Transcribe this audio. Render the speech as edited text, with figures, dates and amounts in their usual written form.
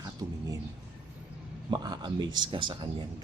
Tumingin, maa-amaze ka sa kanyang.